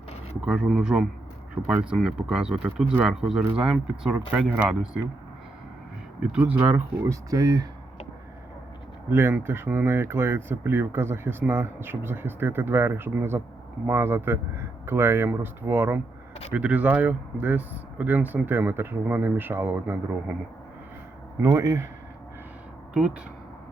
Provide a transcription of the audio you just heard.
Покажу ножом, щоб пальцем не показувати. Тут зверху зарізаємо під 45 градусів. І тут зверху ось цієї ленти, що на неї клеїться плівка захисна, щоб захистити двері, щоб не замазати клеєм, роствором. Відрізаю десь 1 см, щоб воно не мішало одне другому. Ну і тут.